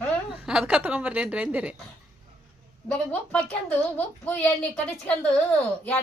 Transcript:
ಅದಕ್ಕೆ ತಗೊಂಬರ್ಲೇನ್ರಿ ಅಂದಿರಿ. ಬರೀ ಉಪ್ಪು ಹಾಕ್ಯಂದು, ಉಪ್ಪು ಎಣ್ಣೆ ಕಲಿಸ್ಕೊಂಡು.